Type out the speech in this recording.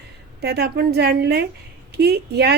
त्यात आपण जाणलंय की या.